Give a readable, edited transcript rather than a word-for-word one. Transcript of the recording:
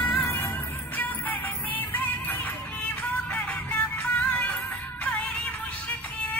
जो करने बैठी थी वो कर ना पाई, बड़ी मुश्किल।